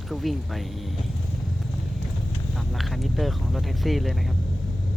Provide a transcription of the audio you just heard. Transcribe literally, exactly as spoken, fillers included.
ก็วิ่งไป ตามราคามิเตอร์ของรถแท็กซี่เลยนะครับ